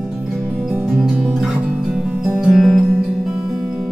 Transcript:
(no speech)